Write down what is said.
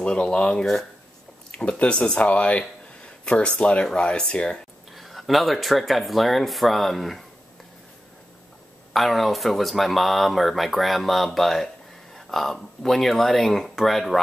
A little longer, but this is how I first let it rise here. Another trick I've learned from, I don't know if it was my mom or my grandma, but when you're letting bread